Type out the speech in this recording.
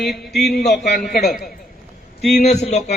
तीन लोकांकडं, तीनच लोकां.